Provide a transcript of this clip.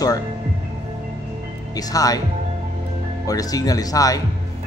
Is high or the signal is high.